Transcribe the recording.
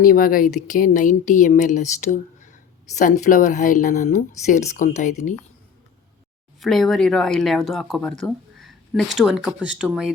ಇವಾಗ ಇದಕ್ಕೆ 90 ml ಅಷ್ಟು ಸನ್ಫ್ಲವರ್ ಆಯಿಲ್ನ ನಾನು ಸೇರಿಸ್ಕೊತಾ ಇದ್ದೀನಿ. ಫ್ಲೇವರ್ ಇರೋ ಆಯಿಲ್ ಯಾವುದು ಹಾಕೋಬಾರ್ದು. ನೆಕ್ಸ್ಟು 1 ಕಪ್ಪಷ್ಟು ಮೈದಾ.